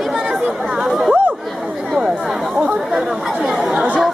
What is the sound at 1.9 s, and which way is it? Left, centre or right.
Chatter, centre.